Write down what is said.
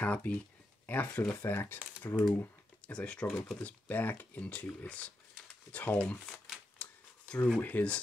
Copy after the fact through, as I struggle to put this back into its home, through his